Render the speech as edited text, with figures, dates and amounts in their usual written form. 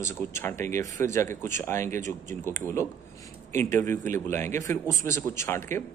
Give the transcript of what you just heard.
से कुछ छांटेंगे, फिर जाके कुछ आएंगे जो जिनको कि वो लोग इंटरव्यू के लिए बुलाएंगे, फिर उसमें से कुछ छांट के।